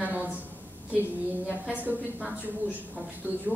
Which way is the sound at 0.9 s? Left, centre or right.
Right.